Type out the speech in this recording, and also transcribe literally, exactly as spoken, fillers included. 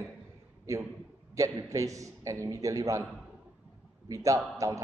It will get replaced and immediately run without downtime.